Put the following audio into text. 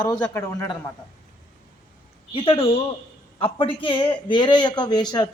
రోజు అక్కడ ఉండడనమాట. ఇతడు అప్పటికే వేరే యొక్క.